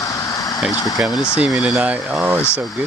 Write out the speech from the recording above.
Thanks for coming to see me tonight. Oh, it's so good.